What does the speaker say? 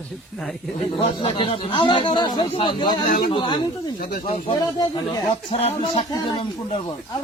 গদ লেখেন আপনি। আমরা সই দিব, আমি তো দিই। এরা দিয়ে দিবে। গদ ছাড়া আপনি সাক্ষী দেবেন কোনটার পর?